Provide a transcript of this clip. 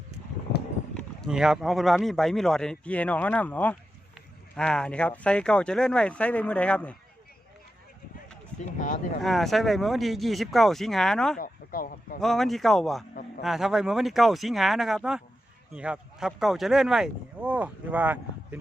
นี่ครับเอาเพิ่นว่ามีใบมีหลอดให้พี่ให้น้องเขานำอ๋อ นี่ครับใส่เก่าเจริญไว้ใส่ไว้มื้อใดครับนี่ สิงหาที่ครับ ใส่ไว้เมื่อวันที่29สิงหาเนาะ เก้าครับ อ๋อวันที่9บ่ ครับ ทับไว้เมื่อวันที่9สิงหานะครับเนาะนี่ครับทับเก่าเจริญไว้นี่โอ้ถือว่าเป็น